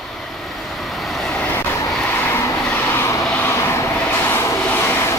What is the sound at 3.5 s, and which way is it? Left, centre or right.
Vehicle, left.